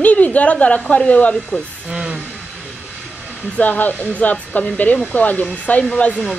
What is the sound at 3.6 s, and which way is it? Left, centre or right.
A woman's voice, left.